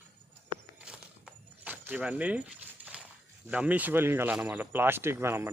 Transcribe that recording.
ఇవన్నీ డమ్మీ శివలింగాలు అన్నమాట, ప్లాస్టిక్ అన్నమాట.